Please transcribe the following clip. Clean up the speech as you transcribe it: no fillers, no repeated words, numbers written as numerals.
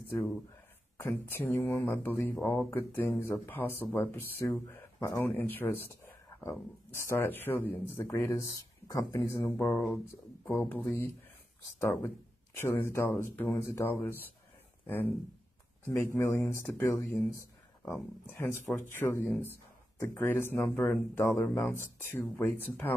Through continuum, I believe all good things are possible. I pursue my own interest. Start at trillions, the greatest companies in the world globally start with trillions of dollars, billions of dollars, and make millions to billions, henceforth trillions, the greatest number in dollar amounts to weights and pounds.